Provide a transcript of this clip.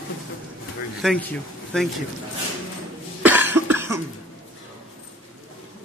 Thank you. Thank you.